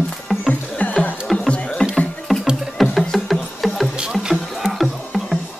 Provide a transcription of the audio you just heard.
Yeah, well done. That's great. Nicely done.